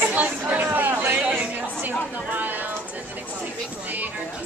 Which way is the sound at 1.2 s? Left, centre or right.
Right.